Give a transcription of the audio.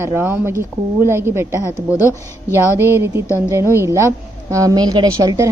ಆರಾಮಾಗಿ ಕೂಲಾಗಿ ಬೆಟ್ಟ ಹತ್ಬೋದು, ಯಾವುದೇ ರೀತಿ ತೊಂದರೆನೂ ಇಲ್ಲ. ಮೇಲ್ಗಡೆ ಶೆಲ್ಟರ್.